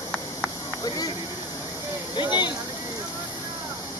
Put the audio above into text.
Ricky.